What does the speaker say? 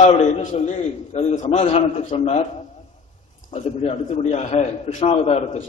அப்படின்னு சொல்லி அதுக்கு சமாதானத்தை சொன்னார். அடுத்தபடியாக கிருஷ்ணாவதாரத்தை.